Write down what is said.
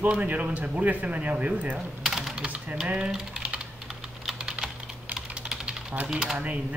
이거는 여러분 잘 모르겠으면 그냥 외우세요. HTML body 안에 있는.